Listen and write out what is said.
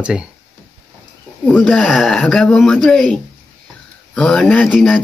चाहिँ उता हाकापो मात्रै नाति।